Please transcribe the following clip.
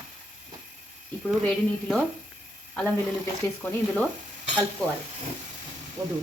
ఇప్పుడు వేడి నీటిలో అల్లం వెల్లుల్లి పేస్ట్ వేసుకొని ఇందులో కలుపుకోవాలి. వద్దు.